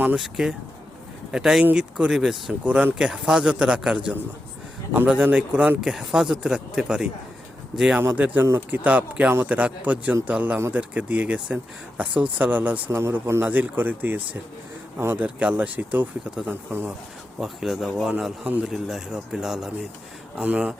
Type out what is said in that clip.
মানুষকে এটা ইঙ্গিত করিবেছেন কোরআনকে হেফাজতে রাখার জন্য। আমরা যেন এই কোরআনকে হেফাজতে রাখতে পারি, যে আমাদের জন্য কিতাব কিয়ামতের আগ পর্যন্ত আল্লাহ আমাদেরকে দিয়ে গেছেন, রাসূল সাল্লাল্লাহু আলাইহি সাল্লামের উপর নাজিল করে দিয়েছেন। আমাদেরকে আল্লাহ সেই তৌফিক দান ফরমাক। ওয়াখির দাওয়ানা আলহামদুলিল্লাহি রাব্বিল আলামিন। আমরা।